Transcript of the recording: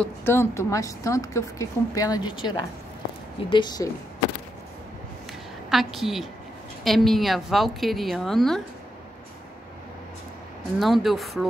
Tanto, mas tanto que eu fiquei com pena de tirar. E deixei. Aqui é minha valqueriana. Não deu flor.